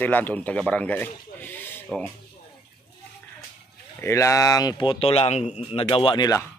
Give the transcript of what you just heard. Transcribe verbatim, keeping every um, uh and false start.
Sila itong taga barangay eh. Oo. Ilang photo lang nagawa nila.